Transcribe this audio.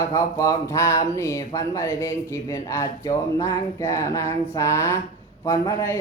เขาปองถามนี่ ฝันว่าได้เลี้ยงขี้เป็นอาจมนางแก้วนางสา ฝันว่าได้